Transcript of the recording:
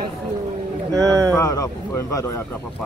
Proud of invite ɔyɛ akra papa.